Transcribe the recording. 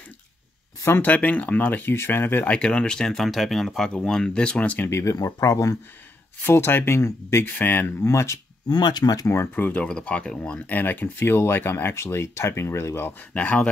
Thumb typing, I'm not a huge fan of it. I could understand thumb typing on the Pocket 1. This one is going to be a bit more problem. Full typing, big fan, much, much, much more improved over the Pocket 1, and I can feel like I'm actually typing really well. Now, how